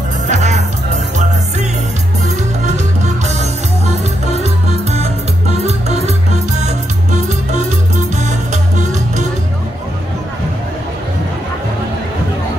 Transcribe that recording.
Ahora sí.